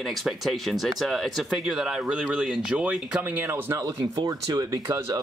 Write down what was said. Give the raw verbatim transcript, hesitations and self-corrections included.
Expectations. It's a, it's a figure that I really, really enjoy. And coming in, I was not looking forward to it because of